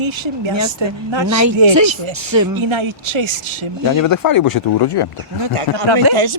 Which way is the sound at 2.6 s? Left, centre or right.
Right.